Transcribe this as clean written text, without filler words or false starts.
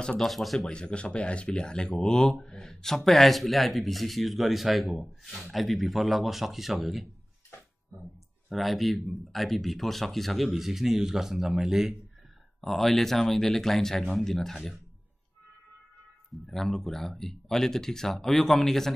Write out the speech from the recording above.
10 वर्षै भइसक्यो, सबै आइएसपीले हालेको हो, सबै आइएसपीले IPv6 use गरिसकेको हो। IPv4 लगभग सकिसक्यो कि, र IPv4 सकिसक्यो, V6 नै युज गर्छन् जम्मैले। अहिले चाहिँ अब यिनीहरूले क्लाइन्ट साइडमा पनि दिन थाल्यो, राम्रो कुरा हो। ए, अहिले त ठिक छ। अब यो कम्युनिकेसन।